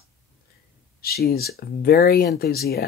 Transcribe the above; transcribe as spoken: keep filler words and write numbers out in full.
She's very enthusiastic.